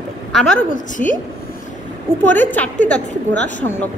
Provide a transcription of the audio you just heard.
আবারও বলছি, উপরে চারটি দাঁতের গোড়া সংলগ্ন।